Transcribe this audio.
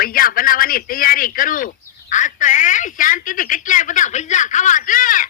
ભજીયા બનાવવાની તૈયારી કરું. આજ તો એ શાંતિથી કેટલાય બધા ભજીયા ખાવા છે.